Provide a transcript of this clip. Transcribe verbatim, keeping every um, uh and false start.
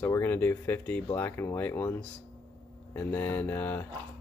So we're gonna do fifty black and white ones, and then uh,